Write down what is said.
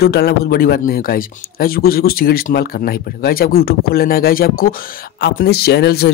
डालना बहुत बड़ी बात नहीं है गाइज। गाइज आपको सीक्रेट इस्तेमाल करना ही पड़ेगा। गाइज आपको यूट्यूब खोल लेना है। गाइज आपको अपने चैनल से।